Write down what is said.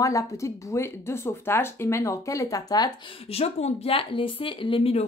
La petite bouée de sauvetage. Et maintenant qu'elle est atteinte, je compte bien laisser les 1000